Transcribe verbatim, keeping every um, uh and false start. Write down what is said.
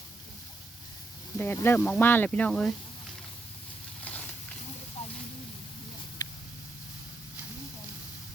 แดดเริ่มออกมาแล้วพี่น้องเอ้ย